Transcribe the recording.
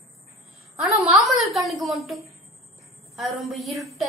ஆனா மாமல்லர் கண்ணுக்கு மட்டும் அது ரொம்ப இருட்டா.